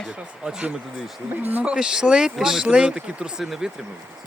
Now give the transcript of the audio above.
А чому ми туди йшли? Ну, пішли, Ти думаєш, пішли. Тебе такі труси не витримають?